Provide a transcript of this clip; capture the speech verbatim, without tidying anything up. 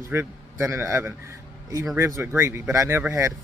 Ribs done in the oven, even ribs with gravy, but I never had.